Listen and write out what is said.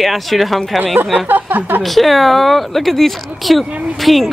Asked you to homecoming. No. Cute. Look at these cute pink